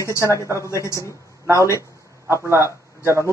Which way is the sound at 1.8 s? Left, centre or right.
Right.